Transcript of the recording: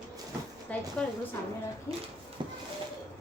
Side কর, এগুলো সামনে রাখি।